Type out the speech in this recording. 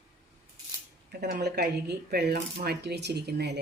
ഇതൊക്കെ നമ്മൾ കഴുകി വെള്ളം മാറ്റി വെച്ചിരിക്കുന്ന ഇല.